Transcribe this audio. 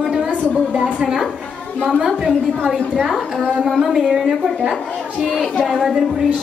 හැමෝටම සුබ උදෑසනක්. මම ප්‍රමුදි පවිත්‍රා. මම මේ වෙනකොට ශ්‍රී ජයවර්ධනපුර.